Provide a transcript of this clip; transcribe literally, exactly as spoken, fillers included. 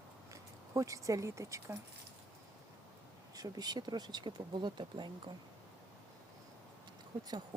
Хочеться літочка, щоб іще трошечки побуло тепленько. Хочеться.